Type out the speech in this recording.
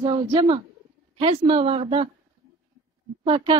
زوجہ مہ ہیس مہ وعدہ پکا۔